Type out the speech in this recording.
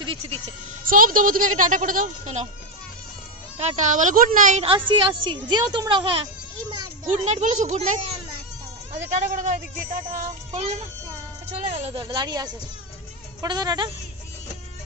দিচ্ছি দিচ্ছি, সব দেবো, তুমি আগে টাটা করে দাও। কেন টাটা বলো, গুড নাইট। আসছি আসছি, যেও তোমরা। হ্যাঁ, গুড নাইট বলেছো, গুড নাইট। আচ্ছা টাটা করে দাও এদিক দিয়ে, টাটা করলে না চলে গেল তো, দাঁড়িয়ে আছে, করে দাও টাটা।